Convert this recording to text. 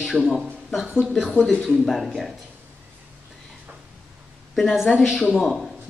شما و خود به خودتون برگردید. به نظر شما.